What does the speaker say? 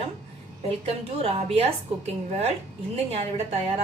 Welcome to Rabiya's cooking world. ഇന്ന് ഞാനിവിടെ